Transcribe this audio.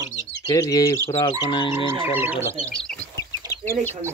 फिर यही खुराक बनाएंगे इंशाअल्लाह ताला।